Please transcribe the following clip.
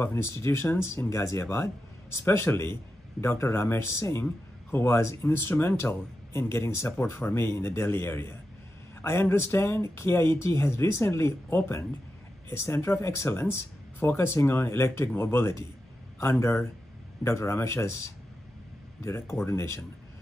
Of institutions in Ghaziabad, especially Dr. Ramesh Singh, who was instrumental in getting support for me in the Delhi area. I understand KIET has recently opened a center of excellence focusing on electric mobility under Dr. Ramesh's direct coordination.